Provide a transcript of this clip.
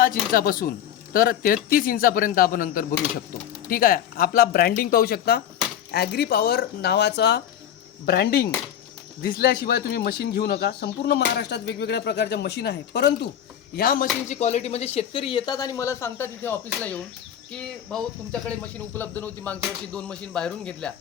5 इंचापासून तर 33 इंचापर्यंत आपण अंतर भरू शकतो. ठीक आहे. आपला ब्रँडिंग पाहू शकता. ॲग्री पॉवर नावाचा ब्रँडिंग दिसल्याशिवाय तुम्ही मशीन घेऊ नका. संपूर्ण महाराष्ट्रात वेगवेगळ्या प्रकारच्या मशीन आहे, परंतु ह्या मशीनची क्वालिटी म्हणजे शेतकरी येतात आणि मला सांगतात इथे ऑफिसला येऊन की भाऊ, तुमच्याकडे मशीन उपलब्ध नव्हती, मागच्या वर्षी दोन मशीन बाहेरून घेतल्या.